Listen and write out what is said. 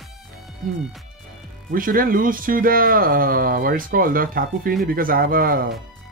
We shouldn't lose to the what it's called, the Tapu Fini, because I have a.